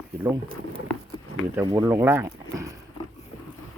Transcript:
ขีดลง ขีดจากบนลงล่าง